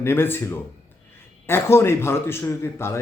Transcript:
নেমেছিল। এখন এই ভারত ইস্যু যদি তারা